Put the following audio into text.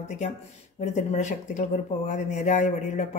പ്രാർത്ഥിക്കാം. ഒരു തിന്മയുടെ ശക്തികൾക്ക് പോകാതെ നേരായ വഴിയിലൂടെ.